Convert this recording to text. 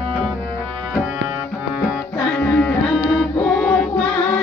Chandra मुकुटमा।